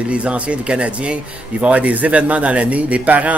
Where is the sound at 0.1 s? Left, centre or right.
Right.